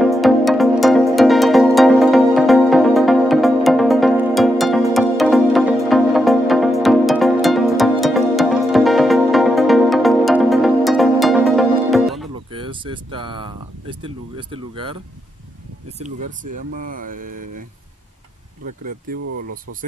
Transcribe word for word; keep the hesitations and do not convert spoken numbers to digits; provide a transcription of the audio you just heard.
Lo que es esta, este, este lugar, este lugar se llama eh, Recreativo Los José.